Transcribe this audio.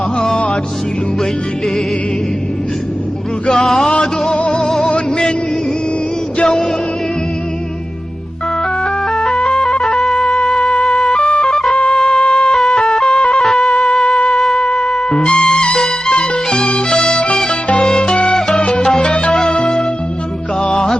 சிலுவையிலே உருகாதோ நெஞ்சம்.